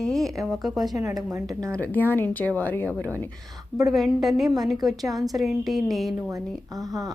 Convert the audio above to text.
ఒక క్వశ్చన్ అడగమంటున్నారు, ధ్యానించేవారు ఎవరు అని. ఇప్పుడు వెంటనే మనకి వచ్చే ఆన్సర్ ఏంటి? నేను అని. ఆహా.